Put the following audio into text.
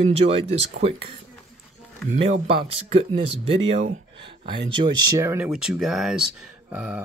Enjoyed this quick mailbox goodness video. I enjoyed sharing it with you guys.